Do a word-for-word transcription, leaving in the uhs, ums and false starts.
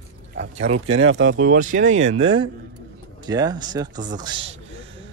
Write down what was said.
Korobkani avtomat qo'yib yuborishgan ekanda. Yaxshi, qiziqish.